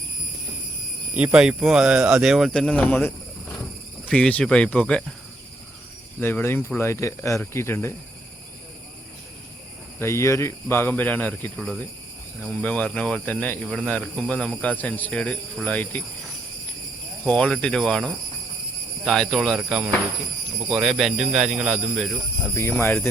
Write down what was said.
ഈ പൈപ്പും അതേപോലെ തന്നെ നമ്മൾ PVC പൈപ്പൊക്കെ ഇവിടെയും ഫുള്ളായിട്ട് ഇറക്കിയിട്ടുണ്ട്. ഈ ഒരു ഭാഗം വരെയാണ് ഇറക്കിയിട്ടുള്ളത്. മുമ്പേ പറഞ്ഞ പോലെ തന്നെ ഇവിടെ നിന്ന് ഇറക്കുമ്പോൾ നമുക്ക് ആ സെൻസേഡ് ഫുള്ളായിട്ട് ഹോളിട്ടിട്ട് വേണം താഴത്തോളം ഇറക്കാൻ വേണ്ടിയിട്ട്. അപ്പോൾ കുറേ ബെൻഡും കാര്യങ്ങളും അതും വരും. അപ്പോൾ ഈ മരത്തിന്.